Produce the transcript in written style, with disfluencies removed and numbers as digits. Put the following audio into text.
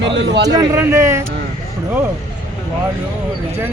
ఎందుకంటారండి ఇప్పుడు వాళ్ళు రిజైన్.